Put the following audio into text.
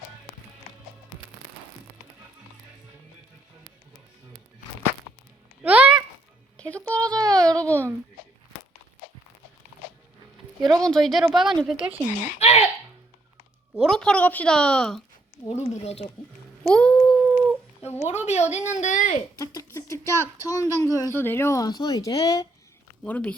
왜? 계속 떨어져요, 여러분. 여러분, 저 이대로 빨간 옆에 깰 수 있나요? 워롭하러 갑시다. 워롭이라 저거. 오! 야, 워롭이 어디 있는데? 짝짝짝짝짝 처음 장소에서 내려와서 이제 워롭이.